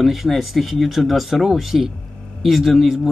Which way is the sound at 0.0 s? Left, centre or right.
Centre.